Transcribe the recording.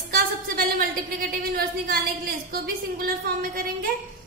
इसका सबसे पहले मल्टीप्लिकेटिव इनवर्स निकालने के लिए इसको भी सिंगुलर फॉर्म में करेंगे।